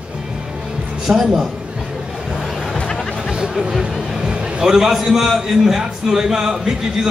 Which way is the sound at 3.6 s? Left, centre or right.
Centre.